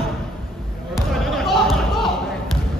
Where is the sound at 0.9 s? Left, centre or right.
Centre.